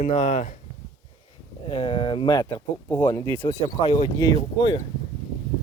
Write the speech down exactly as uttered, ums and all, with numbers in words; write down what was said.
На е, метр погони. Дивіться, ось я пхаю однією рукою.